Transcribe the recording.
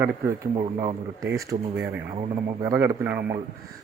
അടുപ്പിൽ വെക്കുമ്പോൾ ഉണ്ടാകുന്ന ഒരു ടേസ്റ്റ് ഒന്ന് വേറെയാണ്. അതുകൊണ്ട് നമ്മൾ വിറകടുപ്പിലാണ് നമ്മൾ.